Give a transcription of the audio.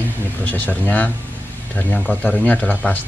Ini prosesornya, dan yang kotor ini adalah